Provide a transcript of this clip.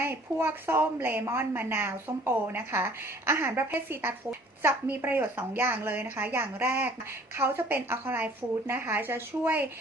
พวกส้มเลมอนมะนาวส้มโอนะคะ อาหารประเภท citrus fruit จะมีประโยชน์ 2 อย่างเลยนะคะ อย่างแรกเขาจะเป็น alkaline food นะคะ จะช่วย